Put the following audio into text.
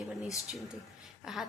এবার নিশ্চিন্তে। হাত।